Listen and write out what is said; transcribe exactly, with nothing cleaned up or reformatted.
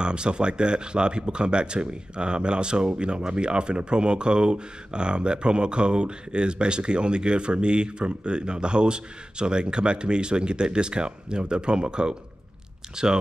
Um, stuff like that. A lot of people come back to me. Um, and also, you know, I be offering a promo code. Um, that promo code is basically only good for me, from, you know, the host, so they can come back to me so they can get that discount, you know, with the promo code. So.